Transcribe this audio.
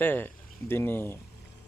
అంటే దీన్ని.